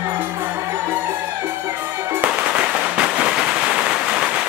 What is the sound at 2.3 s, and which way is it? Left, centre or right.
Firecracker, centre.